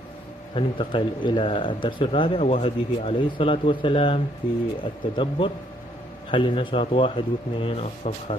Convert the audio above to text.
هننتقل إلى الدرس الرابع وهديه عليه الصلاة والسلام في التدبر، حل النشاط 1 و2 الصفحة.